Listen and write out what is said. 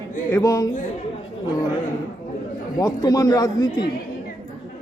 এবং বর্তমান রাজনীতি।